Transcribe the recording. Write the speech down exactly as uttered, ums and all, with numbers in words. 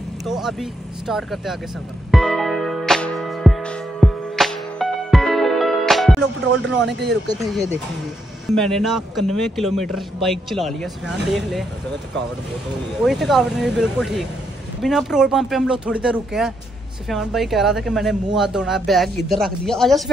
तो अभी स्टार्ट करते हैं आगे सफ़र। हम लोग पेट्रोल डलवाने के लिए रुके थे, ये देखेंगे मैंने ना इक्यानवे किलोमीटर बाइक चला लिया। सुफियान देख ले, थकावट बहुत हो गई है। कोई थकावट नहीं, बिल्कुल ठीक। बिना पेट्रोल पंप पे हम लोग थोड़ी देर रुके हैं। सुफियान भाई कह रहा था कि मैंने मुंह हाथ धोना है, बैग इधर रख दिया। आजा।